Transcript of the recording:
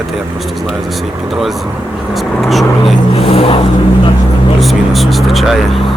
Я просто знаю за свій підрозділ. У нас поки що людей плюс-мінус вистачає.